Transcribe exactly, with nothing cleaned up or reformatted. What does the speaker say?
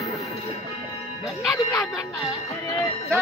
என்னதுக்குடா வெண்ணெய்?